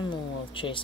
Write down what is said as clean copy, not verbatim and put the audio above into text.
We'll chase.